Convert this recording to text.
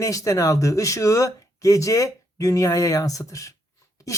Güneşten aldığı ışığı gece dünyaya yansıtır.